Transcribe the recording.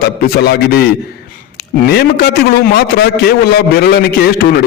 ತಪ್ಪಿಸಲಾಗಿದೆ. ನೇಮಕಾತಿಗಳು ಮಾತ್ರ ಕೇವಲ ಬೆರಳೆಣಿಕೆಯಷ್ಟು.